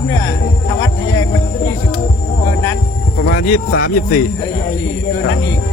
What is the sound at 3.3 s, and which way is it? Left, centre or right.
Speech, left.